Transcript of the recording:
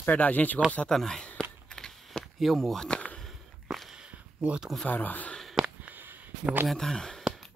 Perto da gente igual o Satanás. E eu morto. Morto com farofa. Não vou aguentar não.